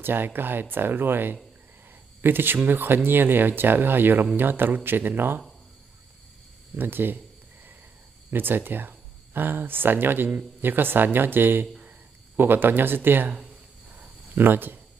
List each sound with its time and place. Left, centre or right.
0.0 s speech: right
6.8 s speech: right
8.3 s speech: right
14.3 s speech: right